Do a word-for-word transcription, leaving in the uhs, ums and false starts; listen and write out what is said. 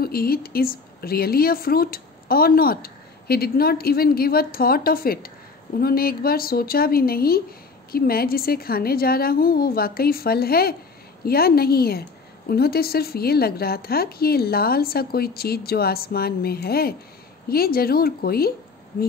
Eat is really a fruit or not. He did not even give a thought of it. उन्होंने एक बार सोचा भी नहीं कि मैं जिसे खाने जा रहा हूँ वो वाकई फल है या नहीं है। उन्हें तो सिर्फ ये लग रहा था कि ये लाल सा कोई चीज़ जो आसमान में है, ये ज़रूर कोई।